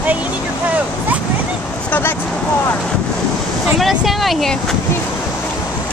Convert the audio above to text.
Hey, you need your coat. Let's go back to the car. I'm gonna stand right here.